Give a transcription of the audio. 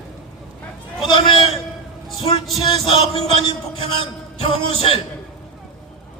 그 다음에 술 취해서 민간인 폭행한 경호실.